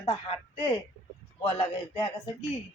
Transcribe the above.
হাঁটতে ভয় লাগে, দেখা গেছে কি।